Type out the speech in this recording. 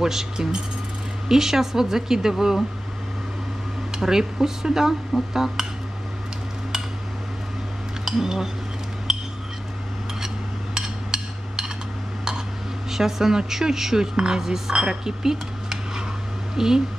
Больше кину. И сейчас вот закидываю рыбку сюда, вот так. Вот. Сейчас оно чуть-чуть у меня здесь прокипит. И